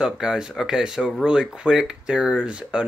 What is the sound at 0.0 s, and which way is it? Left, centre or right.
Speech, centre.